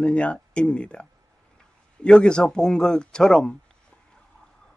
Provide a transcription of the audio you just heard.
느냐입니다. 여기서 본 것처럼.